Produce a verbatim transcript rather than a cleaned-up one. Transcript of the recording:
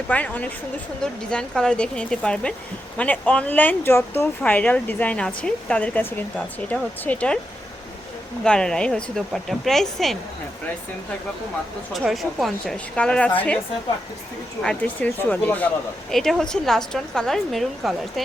পারেন, অনেক সুন্দর সুন্দর ডিজাইন কালার দেখে নিতে পারবেন। মানে অনলাইন যত ভাইরাল ডিজাইন আছে তাদের কাছে কিন্তু আছে। এটা হচ্ছে এটার গারারাই হচ্ছে দোপাট্টা। Price same. হ্যাঁ, প্রাইস সেম থাকবে আপু, মাত্র ছয়শো পঞ্চাশ। কালার আছে আটত্রিশ থেকে আটত্রিশ থেকে চুয়াল্লিশ। এটা হচ্ছে last one colour, maroon colour, তাই।